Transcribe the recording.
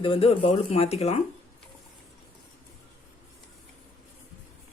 இதை வந்து ஒரு பவுலுக்கு மாற்றிக்கலாம்.